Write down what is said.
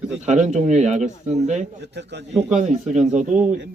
그래서 다른 종류의 약을 쓰는데 효과는 있으면서도.